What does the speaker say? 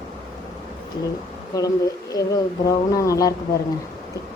இட்லி குழம்பு எவ்வளோ ப்ரௌனாக நல்லாயிருக்கு பாருங்கள்.